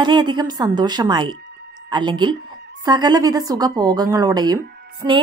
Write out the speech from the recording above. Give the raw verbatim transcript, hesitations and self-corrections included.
വളരെയധികം സന്തോഷമായി അല്ലെങ്കിൽ സകലവിധ സുഖഭോഗങ്ങളോടെയും.